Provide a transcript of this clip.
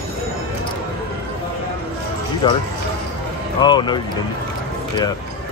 You got it. Oh, no, you didn't. Yeah.